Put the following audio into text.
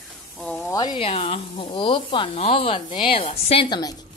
Olha a roupa nova dela. Senta, Meg.